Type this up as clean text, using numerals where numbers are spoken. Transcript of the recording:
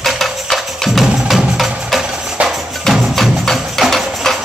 (no speech)